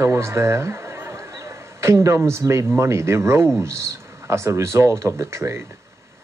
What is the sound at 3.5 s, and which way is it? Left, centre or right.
Speech, right.